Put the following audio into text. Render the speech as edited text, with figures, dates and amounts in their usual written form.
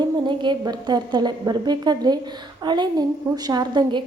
ಮನೆಗೆ ಬರ್ತಾ ಇರ್ತಾಳೆ. ಬರಬೇಕಾದ್ರೆ ಹಳೆ ನೆನಪು ಶಾರದಂಗೆ.